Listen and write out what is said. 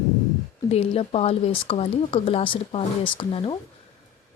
దీనిలో పాలు వేసుకోవాలి. ఒక గ్లాసుడు పాలు వేసుకున్నాను.